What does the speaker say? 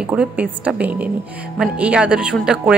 করে পেস্টটা বেঁধে নিই, মানে এই আদা রসুনটা করে।